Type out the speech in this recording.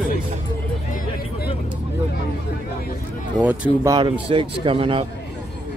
4-2 bottom six coming up.